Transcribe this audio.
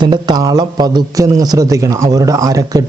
ഇതിന്റെ താളം പതുക്കെ നിങ്ങൾ ശ്രദ്ധിക്കണം. അവരുടെ അരക്കെട്ട്.